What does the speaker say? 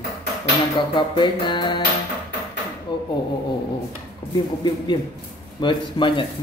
កុំញ៉ាំកខ្វក់ពេកណាអូអូអូអូអូកុំបៀមកុំបៀមកុំបៀមមើលថ្មិញ។